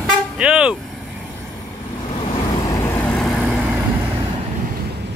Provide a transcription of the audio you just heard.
Yo.